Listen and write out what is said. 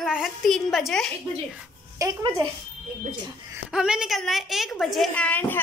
है 3 बजे, 1 बजे, 1 बजे, 1 बजे हमें निकलना है 1 बजे। एंड।